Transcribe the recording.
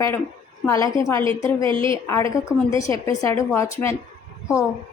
అలాగే వాళ్ళిద్దరూ వెళ్ళి అడగకముందే చెప్పేశాడు వాచ్మెన్. హో.